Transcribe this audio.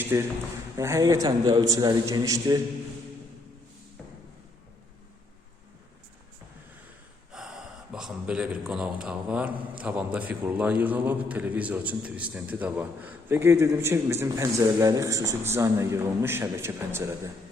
Yəni, həqiqətən də ölçüləri genişdir. Baxın, belə bir qonaq otağı var. Tavanda fiqurlar yığılıb, televizor üçün tvistenti də var. Və qeyd edim ki, evimizin pəncərələri xüsusi dizaynla yığılmış şəbəkə pəncərədir.